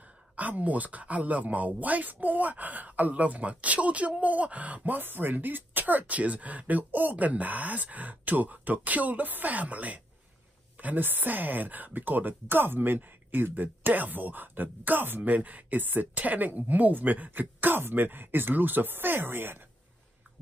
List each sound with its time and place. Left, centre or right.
0.0 s speech: right